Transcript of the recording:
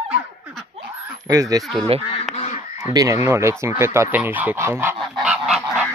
Îs destule. Bine, nu le țin pe toate nici de cum.